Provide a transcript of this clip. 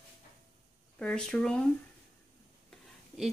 First room.